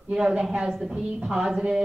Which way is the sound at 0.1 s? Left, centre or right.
Centre.